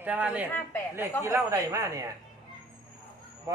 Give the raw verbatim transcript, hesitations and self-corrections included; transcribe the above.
แต่ว่าเลข ศูนย์ห้าแปด เลขที่เล่าได้มาเนี่ย